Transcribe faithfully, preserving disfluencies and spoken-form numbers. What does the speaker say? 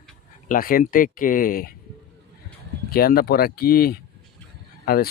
La gente que, que anda por aquí a